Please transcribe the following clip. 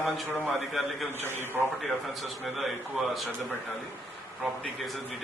సంబంధించి కూడా మా అధికారులకి కొంచెం ఈ ప్రాపర్టీ అఫెన్సెస్ మీద ఎక్కువ శ్రద్ధ పెట్టాలి. Property cases.